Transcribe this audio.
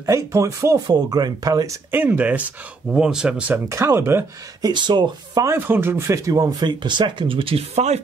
8.44 grain pellets in this 177 caliber. It saw 551 feet per second, which is 5.